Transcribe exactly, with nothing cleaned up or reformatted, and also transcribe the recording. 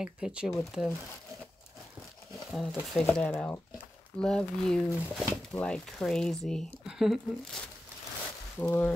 Picture with the, I have to figure that out. Love you like crazy. For.